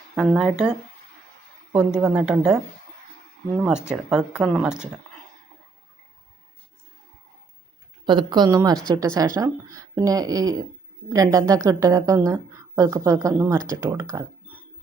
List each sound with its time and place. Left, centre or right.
0.2 s speech: centre
2.0 s speech: centre
3.6 s speech: centre
8.0 s a woman's voice: centre